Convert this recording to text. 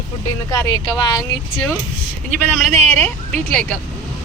ഫുഡിൽ നിന്ന് കറിയൊക്കെ വാങ്ങിച്ചു. ഇനിയിപ്പോൾ നമ്മൾ നേരെ വീട്ടിലേക്ക്.